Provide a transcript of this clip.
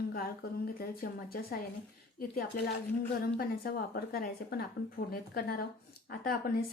गाळ करून घेतलेला चम्मचच्या साहाय्याने. इथे आपल्याला अजून गरम पाण्याचा वापर करायचा, पण आपण फोडणीत करणार आहोत. आता आपण हे.